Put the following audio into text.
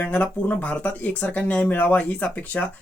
दिव्यांगाला पूर्ण भारतात एकसारखा न्याय मिळावा हीच अपेक्षा.